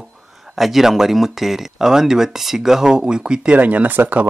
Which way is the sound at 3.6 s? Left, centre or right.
Right.